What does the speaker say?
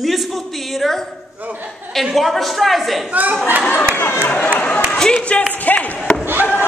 Musical theater and Barbra Streisand. He just came.